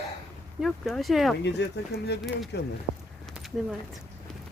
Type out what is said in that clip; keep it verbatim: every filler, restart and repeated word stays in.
Yok ya, şey yap. Ben gece yatarken bile duyuyorum ki onları. Değil mi hayatım?